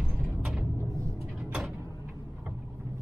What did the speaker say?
(no speech)